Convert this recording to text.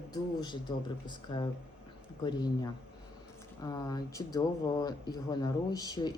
Дуже добре пускає коріння. Чудово його нарощує.